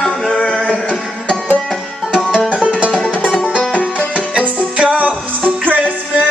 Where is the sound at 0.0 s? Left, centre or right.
Centre.